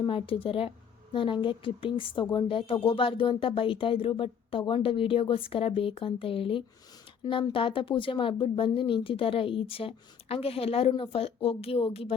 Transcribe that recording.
ಮಾಡ್ತಿದ್ದಾರೆ. ನಾನು ಹಂಗೆ ಕ್ಲಿಪ್ಪಿಂಗ್ಸ್ ತೊಗೊಂಡೆ, ತೊಗೋಬಾರ್ದು ಅಂತ ಬೈತಾಯಿದ್ರು, ಬಟ್ ತೊಗೊಂಡೆ ವೀಡಿಯೋಗೋಸ್ಕರ ಬೇಕಂತ ಹೇಳಿ. ನಮ್ಮ ತಾತ ಪೂಜೆ ಮಾಡಿಬಿಟ್ಟು ಬಂದು ನಿಂತಿದ್ದಾರೆ ಈಚೆ. ಹಂಗೆ ಎಲ್ಲರೂ ಹೋಗಿ ಹೋಗಿ.